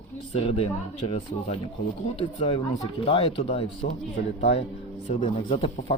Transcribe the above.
Всередину. Через свою заднє коло крутиться, і воно закидає туди, і все, залітає всередину. Як взяти по факту.